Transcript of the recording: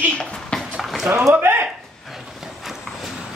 Son of a bitch!